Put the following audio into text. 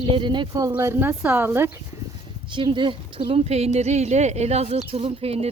Ellerine kollarına sağlık. Şimdi tulum peyniri ile Elazığ tulum peyniri.